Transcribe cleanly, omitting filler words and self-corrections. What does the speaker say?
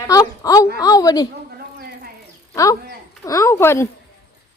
เอา เอา เอาบัดนี้ เอา เอาเพิ่น